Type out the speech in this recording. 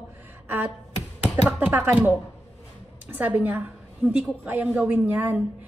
At tapak-tapakan mo. Sabi niya, hindi ko kayang gawin yan.